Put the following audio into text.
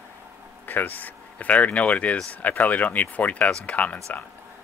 Because if I already know what it is, I probably don't need 40,000 comments on it.